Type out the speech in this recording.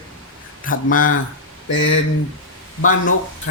ถัดมาเป็นบ้านนกข